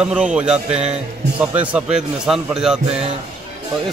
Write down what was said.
रोग हो जाते हैं, सफ़ेद सफ़ेद निशान पड़ जाते हैं। तो इस।